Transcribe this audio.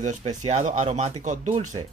Especiado, aromático, dulce.